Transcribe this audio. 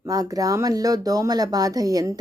మా గ్రామంలో దోమల బాధ ఎంత.